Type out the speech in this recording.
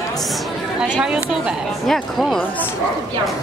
Can I try your sorbet? Yeah, of course.